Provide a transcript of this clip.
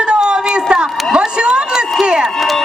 Чудового міста. Ваші оплески!